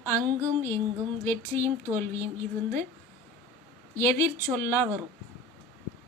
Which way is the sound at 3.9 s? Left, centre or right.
Centre.